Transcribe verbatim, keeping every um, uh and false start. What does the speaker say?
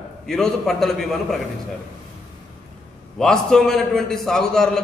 ఈరోజు పంటల బీమాను ప్రకటించారు. వాస్తవమైనటువంటి సాగుదారులకు.